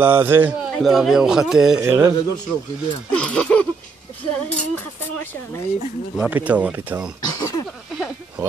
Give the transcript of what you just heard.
לזה, להביא ארוחת ערב. הגדול שלו, הוא קיבל. מה פתאום, מה פתאום.